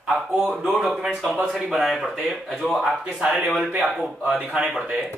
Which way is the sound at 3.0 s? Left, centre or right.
Centre.